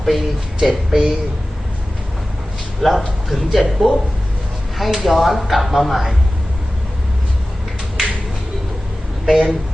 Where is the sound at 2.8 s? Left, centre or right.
Centre.